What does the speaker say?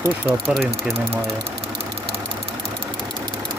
То, що опаринки немає.